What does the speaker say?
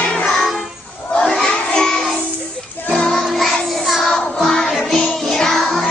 Or that dress. Don't let the salt water make it all.